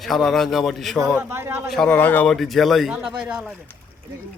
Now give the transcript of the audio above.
সারা রাঙ্গামাটি শহর, সারা রাঙ্গামাটি জেলায়।